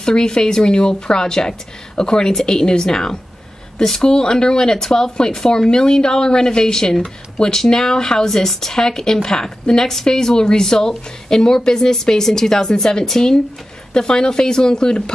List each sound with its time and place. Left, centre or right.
0.0 s a woman's voice: centre